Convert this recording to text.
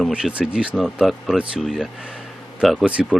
Чи це дійсно так працює. Так, оці.